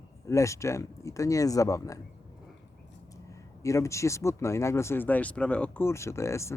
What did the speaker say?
leszczem i to nie jest zabawne. I robi ci się smutno i nagle sobie zdajesz sprawę, o kurczę, to ja jestem.